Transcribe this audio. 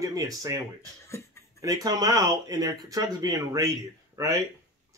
Get me a sandwich. And they come out and their truck is being raided, right?